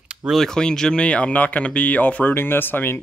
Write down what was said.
Really clean Jimny. I'm not going to be off-roading this. I mean,